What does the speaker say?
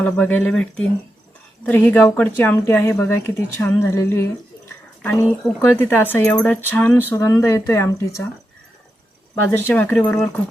बघायला भेटतील. तर ही गावकडची आमटी आहे, बघा किती छान झालेली आहे आणि उकळती तर असा एवढा छान सुगंध येतोय आमटीचा. बाजरीच्या भाकरीबरोबर खूप.